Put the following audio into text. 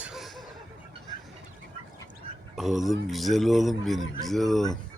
Oğlum, güzel oğlum benim, güzel oğlum.